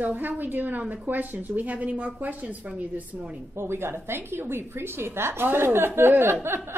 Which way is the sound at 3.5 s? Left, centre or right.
Right.